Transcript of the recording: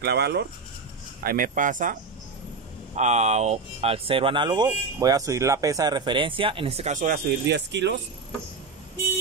Valor. Ahí me pasa al cero análogo. Voy a subir la pesa de referencia. En este caso voy a subir 10 kilos.